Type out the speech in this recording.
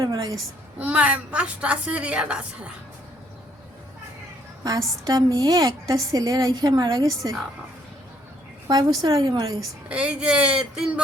মারা গেছে? উমায় পাঁচটা সেরিয়াটা ছাড়া। পাঁচটা মেয়ে একটা ছেলে রাইখা মারা গেছে। কয় বছর আগে মারা গেছে? এই যে 3।